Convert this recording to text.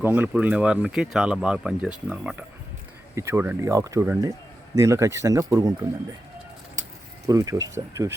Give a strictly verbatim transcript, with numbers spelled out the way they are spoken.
గొంగళి పురుగుల నివారణకి చాలా బాగా పనిచేస్తుంది అనమాట. ఇది చూడండి, ఈ ఆకు చూడండి, దీనిలో ఖచ్చితంగా పురుగు ఉంటుందండి. పురుగు చూస్తా చూపిస్తాను.